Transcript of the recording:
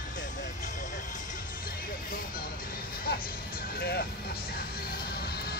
Yeah, that You got chalk on it. Yeah.